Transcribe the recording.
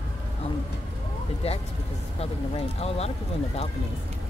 On the decks because it's probably going to rain. Oh, a lot of people in the balconies.